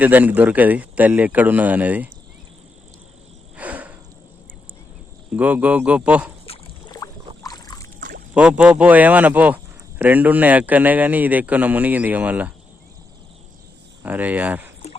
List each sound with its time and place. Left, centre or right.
0.0 s a man's voice: centre
3.6 s cricket: centre
5.3 s speech: centre
6.4 s boat: left
8.3 s a man's voice: centre
14.0 s a man's voice: centre